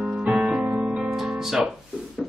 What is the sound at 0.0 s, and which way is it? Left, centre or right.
Music, centre.